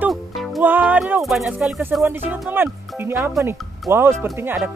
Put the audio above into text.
Wadidaw, banyak sekali keseruan di sini teman. Ini apa nih? Wow, sepertinya ada.